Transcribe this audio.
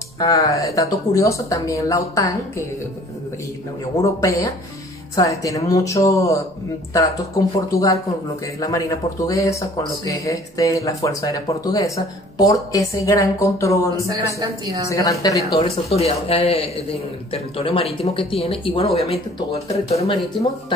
Dato curioso, también la OTAN y la Unión Europea, ¿sabes? Tiene muchos tratos con Portugal, con lo que es la Marina Portuguesa, con lo que es la Fuerza Aérea Portuguesa, por ese gran control, esa gran cantidad, ese gran territorio, esa autoridad del territorio marítimo que tiene. Y bueno, obviamente todo el territorio marítimo.